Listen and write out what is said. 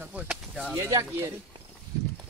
Pues, ya Si ella quiere.